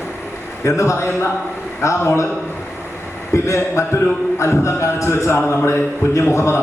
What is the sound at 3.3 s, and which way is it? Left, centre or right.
A man's voice, left.